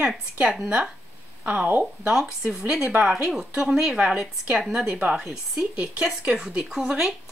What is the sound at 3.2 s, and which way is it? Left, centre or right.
Speech, centre.